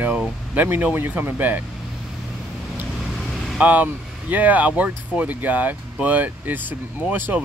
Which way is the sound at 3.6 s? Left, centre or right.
Right.